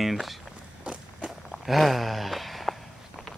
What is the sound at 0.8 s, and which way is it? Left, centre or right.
Walk, right.